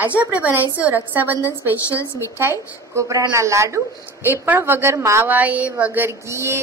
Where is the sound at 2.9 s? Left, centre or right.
Right.